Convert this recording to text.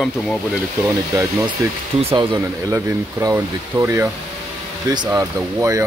Welcome to Mobile Electronic Diagnostic 2011 Crown Victoria. These are the wire.